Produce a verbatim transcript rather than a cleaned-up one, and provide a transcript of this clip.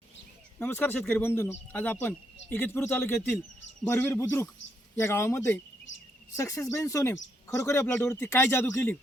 नमस्कार शेतकरी बंधूंनो, आज आपण इगतपुरी तालुक्यातील भरवीर बुद्रुक या गावामध्ये सक्सेस बेन सोने खरोखर या प्लॉटवरती काय जादू केली.